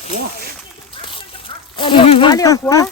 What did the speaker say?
เออ เลี้ยวขวา เลี้ยวขวา